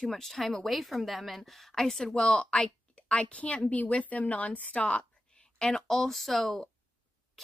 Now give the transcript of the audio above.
Too much time away from them. And I said, well, I can't be with them nonstop and also